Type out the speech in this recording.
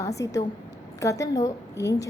కాశీతో గతంలో ఏం